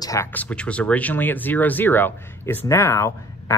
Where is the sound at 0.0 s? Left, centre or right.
Centre.